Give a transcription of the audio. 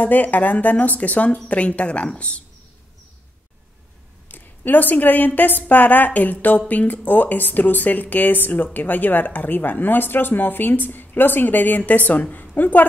De arándanos, que son 30 gramos. Los ingredientes para el topping o streusel, que es lo que va a llevar arriba nuestros muffins, los ingredientes son un cuarto